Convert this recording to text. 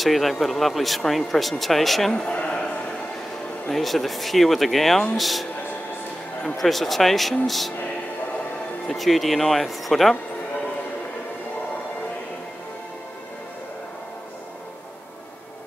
See, they've got a lovely screen presentation. These are the few of the gowns and presentations that Judy and I have put up.